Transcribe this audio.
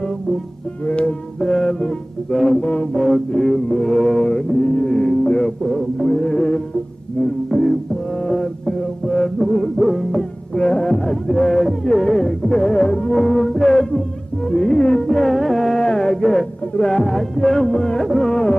పెద్దలు తమ మదిలోని జపమే ముక్తి మార్గమనుగొను రాజశేఖరుడగు శ్రీత్యాగ రాజమనో.